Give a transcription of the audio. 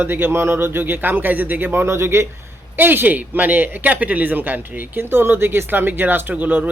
দিকে মনোযোগী, কামকাজের দিকে মনোযোগী, এই সেই মানে ক্যাপিটালিজম কান্ট্রি। কিন্তু অন্যদিকে ইসলামিক যে রাষ্ট্রগুলো।